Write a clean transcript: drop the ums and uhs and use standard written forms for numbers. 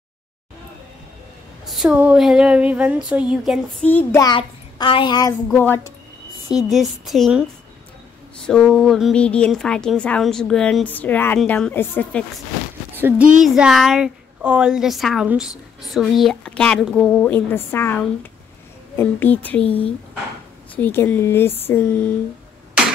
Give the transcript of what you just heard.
So hello everyone, so you can see that I have got, see these things. So MBDN fighting sounds, grunts, random, SFX. So these are all the sounds. So we can go in the sound MP3, so we can listen.